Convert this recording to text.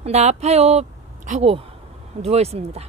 나 아파요 하고 누워 있습니다.